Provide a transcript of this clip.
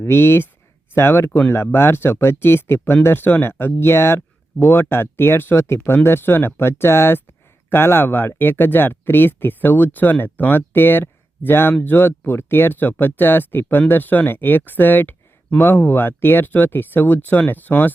20, Savarkundla 1225થી 1511, Botad 1300થી 1550, Kalavad 1030થી 1473, Jam Jodhpur 1350થી 1561, Mahuva 1300થી 1464.